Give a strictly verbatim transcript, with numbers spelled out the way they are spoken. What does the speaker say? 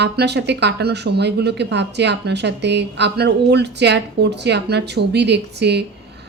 আপনার সাথে কাটানো সময়গুলোকে ভাবছে, আপনার সাথে আপনার ওল্ড চ্যাট পড়ছে, আপনার ছবি দেখছে।